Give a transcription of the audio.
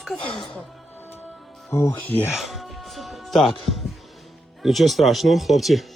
Ох, є. Так. Нічого страшного, хлопці.